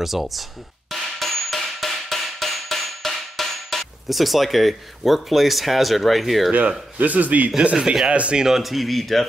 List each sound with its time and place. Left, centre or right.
0.0 s music: centre
7.0 s a man's voice: right
7.6 s speech: right
8.5 s speech: centre